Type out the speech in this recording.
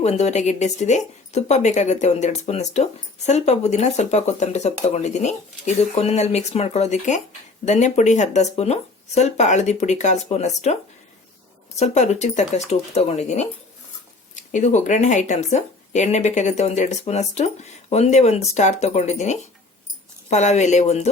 1.5 ಗೆಡ್ಡೆಷ್ಟಿದೆ. ತುಪ್ಪ ಬೇಕಾಗುತ್ತೆ 1-2 ಸ್ಪೂನ್ ಅಷ್ಟು. ಸ್ವಲ್ಪ ಪುದೀನ, ಸ್ವಲ್ಪ ಕೊತ್ತಂಬರಿ ಸೊಪ್ಪು ತಗೊಂಡಿದ್ದೀನಿ. ಇದು ಕೊನೆಯಲ್ಲಿ ಮಿಕ್ಸ್ ಮಾಡ್ಕೊಳ್ಳೋದಕ್ಕೆ. ಧನಿಯಾ ಪುಡಿ ಅರ್ಧ ಸ್ಪೂನು, ಸ್ವಲ್ಪ ಹಳದಿ ಪುಡಿ 1/4 ಸ್ಪೂನ್ ಅಷ್ಟು, ಸ್ವಲ್ಪ ರುಚಿಗೆ ತಕ್ಕಷ್ಟು ಉಪ್ಪು ತಗೊಂಡಿದ್ದೀನಿ. ಇದು ಒಗ್ಗರಣೆ ಐಟಮ್ಸ್. ಎಣ್ಣೆ ಬೇಕಾಗುತ್ತೆ 1-2 ಸ್ಪೂನ್ ಅಷ್ಟು. ಒಂದೇ ಒಂದು ಸ್ಟಾರ್ ತಗೊಂಡಿದ್ದೀನಿ. ಪಲಾವ್ ಎಲೆ ಒಂದು.